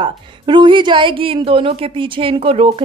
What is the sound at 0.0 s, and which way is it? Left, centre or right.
A woman's voice, centre.